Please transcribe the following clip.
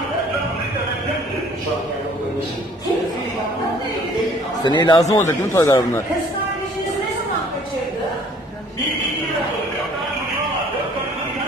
Seneye lazım olacak değil mi Toygar bunlar? Kız kardeşinizi ne zaman kaçırdı?